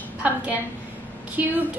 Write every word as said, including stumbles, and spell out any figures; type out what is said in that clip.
Pumpkin cubed.